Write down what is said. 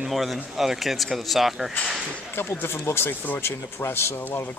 More than other kids because of soccer. A couple different looks they throw at you in the press. A lot of